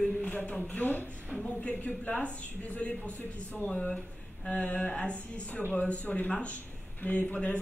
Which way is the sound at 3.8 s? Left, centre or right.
Centre.